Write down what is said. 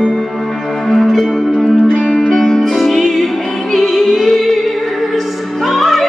Too many years I